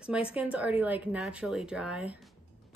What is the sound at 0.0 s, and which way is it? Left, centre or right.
Speech, centre.